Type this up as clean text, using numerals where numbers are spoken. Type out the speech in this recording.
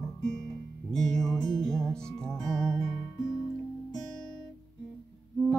匂いがした。